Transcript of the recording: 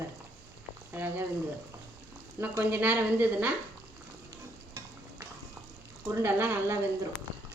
அழகாக வெந்து வருது. இன்னும் கொஞ்ச நேரம் வெந்ததுன்னா உருண்டெல்லாம் நல்லா வெந்துடும்.